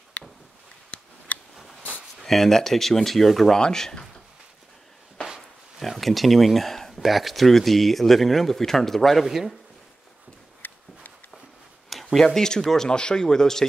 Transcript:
And that takes you into your garage. Now, continuing back through the living room, if we turn to the right over here, we have these two doors, and I'll show you where those take